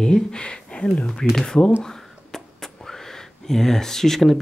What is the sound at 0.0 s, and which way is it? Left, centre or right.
Speech, centre.